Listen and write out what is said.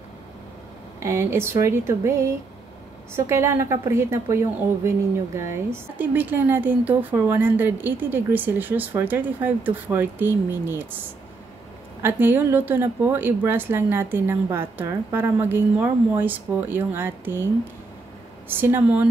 And it's ready to bake. So, kailangan nakapreheat na po yung oven ninyo, guys. At i-bake lang natin to for 180 degrees Celsius for 35 to 40 minutes. At ngayon, luto na po. I-brush lang natin ng butter para maging more moist po yung ating cinnamon.